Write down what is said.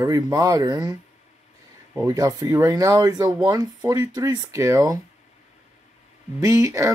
Very modern. What we got for you right now is a 1/43 scale BMW.